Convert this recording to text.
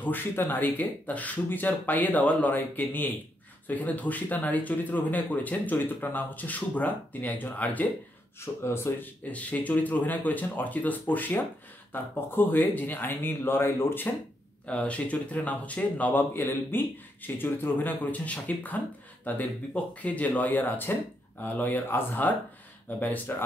ধর্ষিতা নারীকে তার সুবিচার পাইয়ে দেওয়ার লড়াইকে নিয়েই। তো এখানে ধর্ষিতা নারীর চরিত্র অভিনয় করেছেন, চরিত্রটার নাম হচ্ছে শুভ্রা, তিনি একজন আরজে। সেই চরিত্র অভিনয় করেছেন অর্চিতা স্পর্শিয়া। তার পক্ষ হয়ে যিনি আইনি লড়াই লড়ছেন সেই চরিত্রের নাম হচ্ছে নবাব এলএলবি, সেই চরিত্রে অভিনয় করেছেন শাকিব খান। তাদের বিপক্ষে যে লয়ার আছেন, লয়ার আজহার, ব্যারিস্টার।